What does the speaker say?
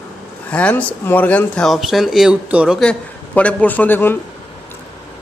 Hence মর্গানথা, option A উত্তর। ওকে, পরের প্রশ্ন দেখুন।